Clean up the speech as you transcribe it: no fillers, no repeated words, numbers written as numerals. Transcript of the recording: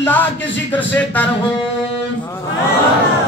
अल्लाह के जिक्र से तर हूँ।